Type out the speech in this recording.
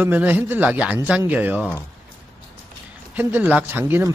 그러면은 핸들락이 안 잠겨요. 핸들락 잠기는.